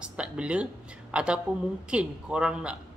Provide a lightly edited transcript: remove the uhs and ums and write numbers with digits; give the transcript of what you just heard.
Start bela, ataupun mungkin korang nak.